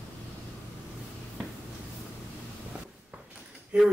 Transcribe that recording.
Here